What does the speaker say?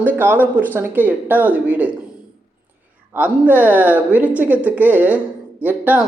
காலபுருஷனுக்கு 8வது வீடு. அந்த விருச்சிகத்துக்கு 8ஆம்.